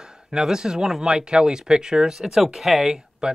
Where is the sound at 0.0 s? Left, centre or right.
Right.